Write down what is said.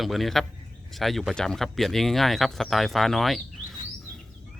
เบอร์นี้ครับ ใช้อยู่ประจำครับ เปลี่ยนเองง่ายๆครับ สไตล์ฟ้าน้อย